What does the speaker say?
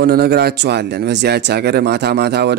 እንነግራችኋለን። በዚያች ሀገር ማታ ማታ ወደ